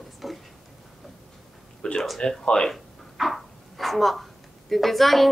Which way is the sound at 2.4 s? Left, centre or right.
Centre.